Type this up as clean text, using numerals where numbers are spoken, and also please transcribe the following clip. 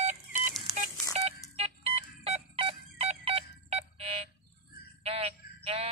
(no speech)